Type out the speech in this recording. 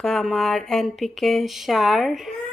আমার এনপিকে সার।